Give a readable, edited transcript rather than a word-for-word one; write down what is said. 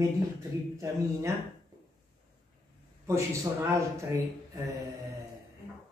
Dimetiltriptamina, poi ci sono altre.